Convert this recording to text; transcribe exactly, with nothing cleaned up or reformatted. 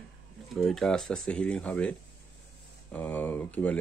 তো এটা আস্তে আস্তে হিলিং হবে, কি বলে।